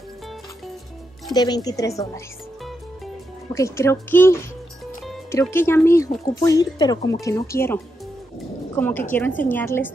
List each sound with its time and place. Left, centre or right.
1.3 s speech: centre
3.5 s a woman's voice: centre